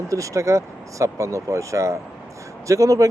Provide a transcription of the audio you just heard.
29 টাকা 56 পয়সা। যে কোনো ব্যাংক।